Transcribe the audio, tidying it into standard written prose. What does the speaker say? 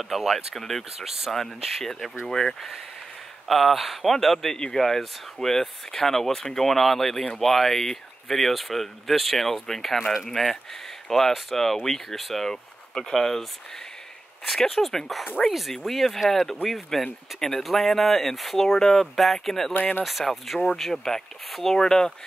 The light's gonna do because there's sun and shit everywhere. I wanted to update you guys with kind of what's been going on lately and why videos for this channel has been kind of meh the last week or so, because the schedule's been crazy. We've been in Atlanta, in Florida, back in Atlanta, South Georgia, back to Florida.